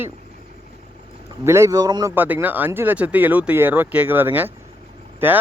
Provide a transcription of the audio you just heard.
விலை விவரம்னு பார்த்தீங்கன்னா 5,75,000 ரூபா கேட்குறாருங்க.